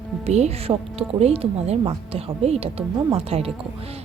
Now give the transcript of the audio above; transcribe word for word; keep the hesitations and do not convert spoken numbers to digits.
বেশ শক্ত করেই তোমাদের মাখতে হবে, এটা তোমরা মাথায় রেখো।